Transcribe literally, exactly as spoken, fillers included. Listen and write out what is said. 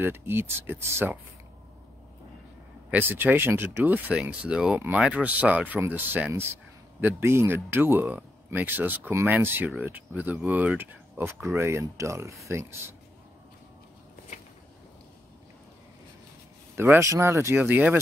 That eats itself. Hesitation to do things, though, might result from the sense that being a doer makes us commensurate with a world of grey and dull things. The rationality of the ever